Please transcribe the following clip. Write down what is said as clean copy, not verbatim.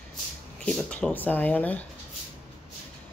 Keep a close eye on her.